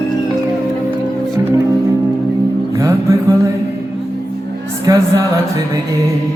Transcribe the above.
Якби коли сказала ти мені.